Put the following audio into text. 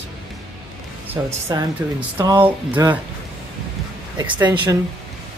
So it's time to install the extension.